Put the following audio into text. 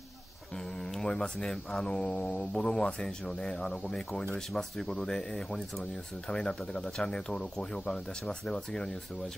思いますね。ボドモア選手のね、ご冥福をお祈りしますということで、本日のニュース、ためになったという方、チャンネル登録、高評価お願いいたします。では次のニュースでお会いします。